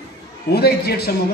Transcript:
हुँदै जेठसम्म।